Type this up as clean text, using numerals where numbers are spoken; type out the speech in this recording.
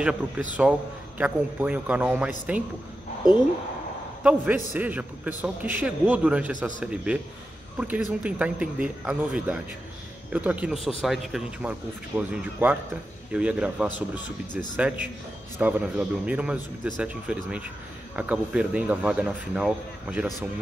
Para o pessoal que acompanha o canal há mais tempo, ou talvez seja para o pessoal que chegou durante essa Série B, porque eles vão tentar entender a novidade. Eu tô aqui no Society que a gente marcou o futebolzinho de quarta. Eu ia gravar sobre o Sub-17, estava na Vila Belmiro, mas o Sub-17 infelizmente acabou perdendo a vaga na final, uma geração